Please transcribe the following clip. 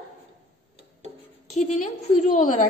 Kedinin kuyruğu olarak.